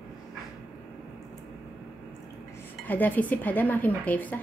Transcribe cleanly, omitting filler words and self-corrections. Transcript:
هذا في سيب، هذا ما في مكيف صح؟